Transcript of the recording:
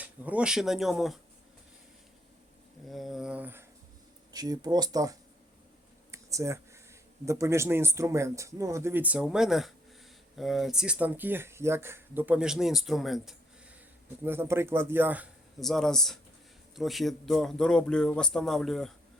Гроші на ньому, чи просто це допоміжний інструмент. Ну, дивіться, у мене ці станки як допоміжний інструмент. От, наприклад, я зараз трохи дороблюю, восстанавливаю.